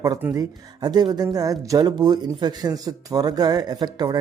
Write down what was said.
పడుతుంది. అదేవిధంగా జలుబు, ఇన్ఫెక్షన్స్ త్వరగా ఎఫెక్ట్ అవ్వడానికి.